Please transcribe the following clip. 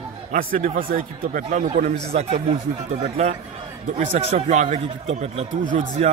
Ansyen defansè ekip Tanpèt la, nou konnen mesye sa k fè bon jou ekip Tanpèt la. Donk mesye sa k chanpyon avèk ekip Tanpèt la tou. Jodi a.